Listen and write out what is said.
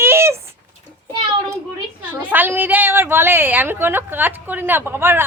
Social মিডিয়ায় আবার বলে আমি কোনো কাজ করি না, বাবা।